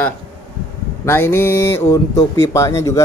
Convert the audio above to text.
Nah, ini untuk pipanya juga